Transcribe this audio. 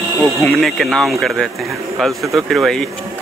वो घूमने के नाम कर देते हैं। कल से तो फिर वही।